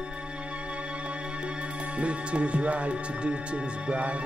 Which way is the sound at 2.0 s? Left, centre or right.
Right.